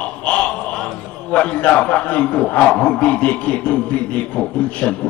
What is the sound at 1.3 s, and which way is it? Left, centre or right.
Speech, left.